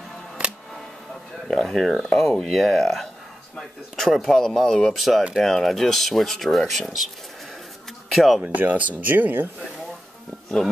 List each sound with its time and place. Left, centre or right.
1.5 s speech: centre
8.1 s speech: centre
8.4 s speech: right